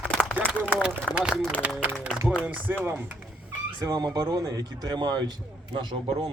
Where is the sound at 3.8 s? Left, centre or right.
Right.